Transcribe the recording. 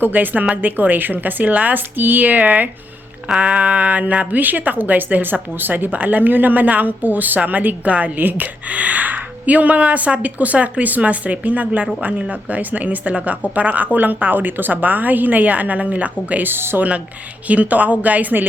Ko guys na mag-decoration kasi last year, nabwisit ako guys dahil sa pusa. 'Di ba? Alam niyo naman na ang pusa, maligalig. Yung mga sabit ko sa Christmas tree, pinaglaruan nila guys. Nainis talaga ako. Parang ako lang tao dito sa bahay. Hinayaan na lang nila ako guys. So naghinto ako guys.